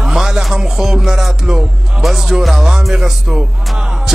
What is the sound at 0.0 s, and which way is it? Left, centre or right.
Music, centre.